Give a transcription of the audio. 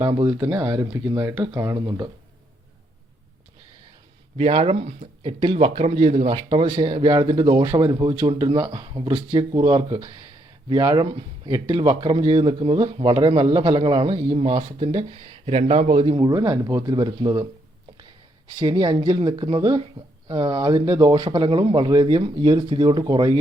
പകുതിയിൽ തന്നെ ആരംഭിക്കുന്നതായിട്ട് കാണുന്നുണ്ട്. വ്യാഴം 8-ൽ വക്രം ചെയ്ത് നിൽക്കുന്ന അഷ്ടമ വ്യാഴത്തിന്റെ ദോഷം അനുഭവിച്ചുകൊണ്ടിരുന്ന വൃശ്ചികക്കൂറുകാർക്ക് വ്യാഴം 8-ൽ വക്രം ചെയ്ത് നിൽക്കുന്നത് വളരെ നല്ല ഫലങ്ങളാണ് ഈ മാസത്തിന്റെ രണ്ടാം പകുതി മുഴുവൻ അനുഭവത്തിൽ വരുത്തുന്നത്. ശനി 5-ൽ നിൽക്കുന്നത് അതിന്റെ ദോഷഫലങ്ങളും വളരെയധികം ഈ ഒരു സ്ഥിതി കൊണ്ട് കുറയുകയും.